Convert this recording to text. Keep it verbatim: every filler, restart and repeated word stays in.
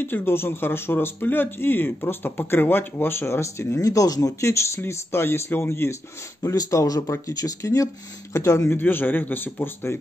Должен хорошо распылять и просто покрывать ваше растение. Не должно течь с листа, если он есть. Но листа уже практически нет, хотя медвежий орех до сих пор стоит.